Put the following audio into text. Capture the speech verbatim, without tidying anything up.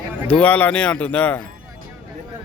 దువాలని అంటుందా?